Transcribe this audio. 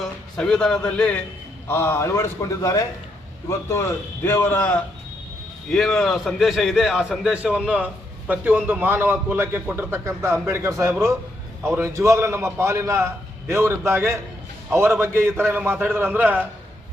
ಸಂವಿಧಾನದಲ್ಲಿ ಅಳವಡಿಸಿಕೊಂಡಿದ್ದಾರೆ. ಇವತ್ತು ದೇವರ ಏನು ಸಂದೇಶ ಇದೆ, ಆ ಸಂದೇಶವನ್ನು ಪ್ರತಿಯೊಂದು ಮಾನವ ಕುಲಕ್ಕೆ ಕೊಟ್ಟಿರ್ತಕ್ಕಂಥ ಅಂಬೇಡ್ಕರ್ ಸಾಹೇಬರು, ಅವರು ನಿಜವಾಗ್ಲೂ ನಮ್ಮ ಪಾಲಿನ ದೇವರಿದ್ದಾಗೆ. ಅವರ ಬಗ್ಗೆ ಈ ಥರ ಏನೋ ಮಾತಾಡಿದ್ರೆ ಅಂದ್ರೆ.